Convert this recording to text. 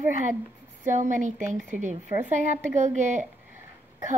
Never had so many things to do. First, I have to go get